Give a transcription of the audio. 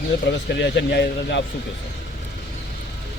પ્રવેશ કરી રહ્યા છે ન્યાય યાત્રાને, આપ શું કહેશો?